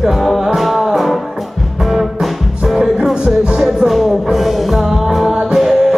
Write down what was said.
Ciche grusze siedzą na niej.